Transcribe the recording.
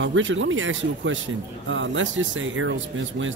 Richard, let me ask you a question. Let's just say Errol Spence wins.